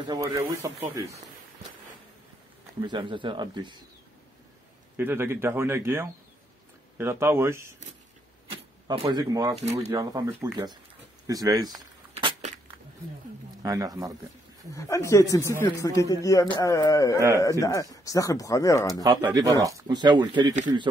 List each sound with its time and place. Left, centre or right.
0.0 s speech: centre
2.8 s speech: centre
4.9 s speech: centre
8.8 s speech: centre
11.2 s a sound: centre
13.6 s speech: centre
14.7 s speech: centre
19.0 s speech: centre